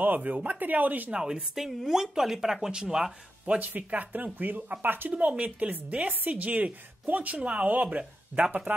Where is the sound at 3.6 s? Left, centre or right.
Right.